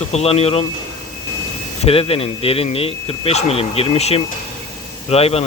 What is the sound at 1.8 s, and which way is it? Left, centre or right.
Speech, left.